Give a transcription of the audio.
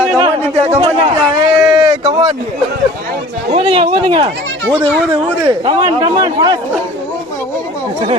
Come on Nithya, come on Nithya, ஏய் come on. ஊதுங்க ஊதுங்க. ஊது ஊது ஊது. Come on come on fast.